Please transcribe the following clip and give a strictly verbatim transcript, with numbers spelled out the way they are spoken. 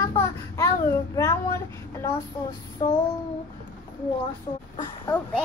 I have a brown one and also so cool. Also,